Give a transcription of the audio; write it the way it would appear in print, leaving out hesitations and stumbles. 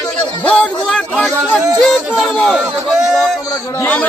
Vote boycott করছি, করবো।